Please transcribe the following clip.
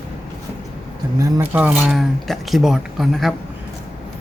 จากนั้นก็มาแกะคีย์บอร์ดก่อนนะครับ